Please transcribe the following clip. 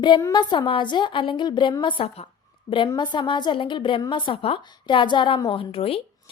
ബ്രഹ്മസമാജ് അല്ലെങ്കിൽ ബ്രഹ്മസഭ. ബ്രഹ്മസമാജ് അല്ലെങ്കിൽ ബ്രഹ്മസഭ രാജാറാം മോഹൻ റോയ്.